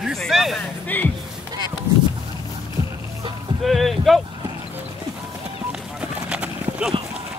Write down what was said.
You said. Go. Go.